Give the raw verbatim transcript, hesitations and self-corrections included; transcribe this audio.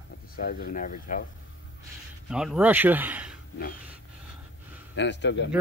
About the size of an average house. Not in Russia. No. Then I still got.